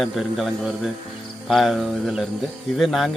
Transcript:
பெருங்கிழங்கு வருது இதிலேருந்து. இது நாங்கள்.